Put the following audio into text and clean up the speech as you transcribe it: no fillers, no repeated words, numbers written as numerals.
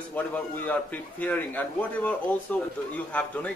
Whatever we are preparing and whatever also you have donated.